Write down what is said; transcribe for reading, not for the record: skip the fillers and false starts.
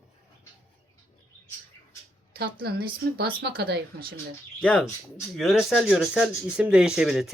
Tatlının ismi basma kadayıf mı şimdi? Ya yöresel yöresel isim değişebilir.